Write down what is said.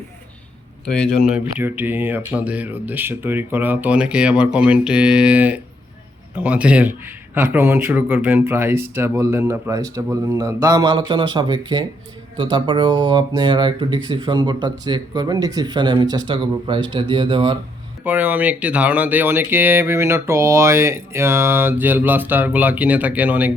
তো এই জন্য এই ভিডিওটি আপনাদের উদ্দেশ্যে তৈরি করা। তো অনেকেই আবার কমেন্টে আমাদের আক্রমণ শুরু করবেন, প্রাইসটা বললেন না, প্রাইসটা বললেন না। দাম আলোচনা সাপেক্ষে। তো তারপরেও আপনারা একটু ডিসক্রিপশন বোর্ডটা চেক করবেন, ডিসক্রিপশানে আমি চেষ্টা করবো প্রাইসটা দিয়ে দেওয়ার। পরেও আমি একটি ধারণা দিই, অনেকে বিভিন্ন টয় জেল ব্লাস্টারগুলো কিনে থাকেন অনেক।